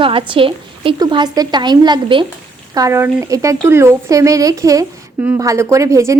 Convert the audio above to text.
আছে, একটু ভাজতে টাইম লাগবে, কারণ এটা একটু লো ফ্লেমে রেখে ভালো করে ভেজে।